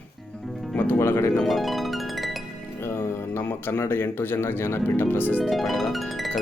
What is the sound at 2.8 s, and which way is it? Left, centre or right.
Speech, left.